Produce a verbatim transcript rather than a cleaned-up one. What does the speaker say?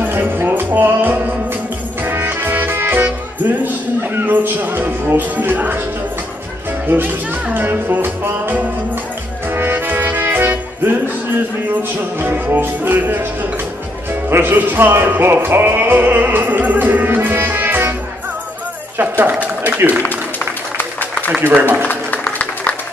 Time for fun. This is no time for siesta. This is time for fun. This is no time for siesta. This is time for fun. Cha-cha. Thank you. Thank you very much.